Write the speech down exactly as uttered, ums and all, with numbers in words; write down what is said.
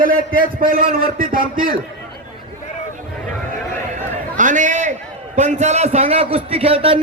तेच पैलवान वरती थांबतील. आणि पंचाला सांगा, कुस्ती खेळताना.